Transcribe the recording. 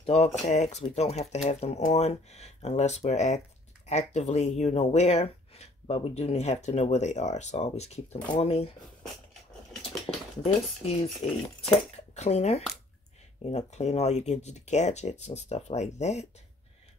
Dog tags, we don't have to have them on unless we're actively, you know where, but we do have to know where they are. So I always keep them on me. This is a tech cleaner. You know, clean all your gadgets and stuff like that.